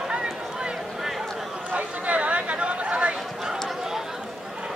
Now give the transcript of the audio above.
Ahí se queda, venga, no vamos a ahí.